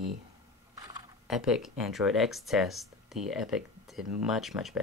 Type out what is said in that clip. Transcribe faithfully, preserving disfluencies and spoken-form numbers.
The Epic Android X test, the Epic did much, much better.